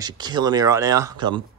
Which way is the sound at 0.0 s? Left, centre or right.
Centre.